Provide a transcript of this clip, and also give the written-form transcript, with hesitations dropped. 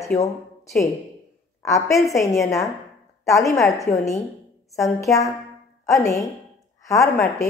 છે. આપેલ સૈન્યના તાલીમાર્થીઓની સંખ્યા અને હાર માટે.